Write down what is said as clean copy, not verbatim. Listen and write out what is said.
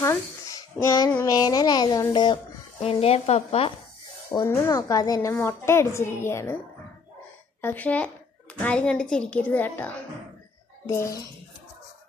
ഞാൻ വേനലായതുകൊണ്ട് എന്റെ പപ്പ ഒന്നും നോക്കാതെ എന്നെ മുട്ട അടിച്ചിരിക്കുകയാണ്. പക്ഷെ ആരും കണ്ട് ചിരിക്കരുത് കേട്ടോ. ദേ.